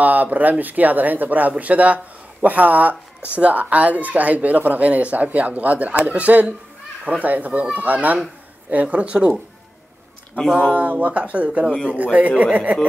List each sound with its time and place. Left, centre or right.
0.0 s speech: right
10.5 s speech: right
11.6 s speech: centre
11.9 s speech: right